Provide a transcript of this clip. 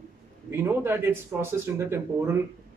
We know that it's processed in the temporal